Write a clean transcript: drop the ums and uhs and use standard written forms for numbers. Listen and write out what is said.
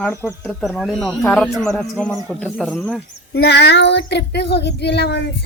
ಮಾಡ್ಕೊಟ್ಟಿರ್ತಾರ ನೋಡಿ, ನಾವು ಖಾರ ಚುಮ್ಮರಿ ಹಚ್ಕೊಂಬಂದು ಕೊಟ್ಟಿರ್ತಾರನ್ನ. ನಾವು ಟ್ರಿಪ್ಪಿಗೆ ಹೋಗಿದ್ವಿಲ್ಲ ಒಂದ್.